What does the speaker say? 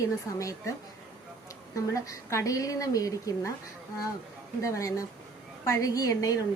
ചെയ്യുന്ന സമയത്ത് നമ്മൾ കടയിൽ നിന്ന് മേടിക്കുന്ന എന്താ പറയുന്നത്, പഴകിയ എണ്ണയിൽ.